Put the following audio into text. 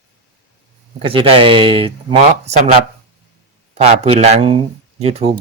มันก็สิได้เหมาะสำหรับภาพพื้นหลัง YouTube.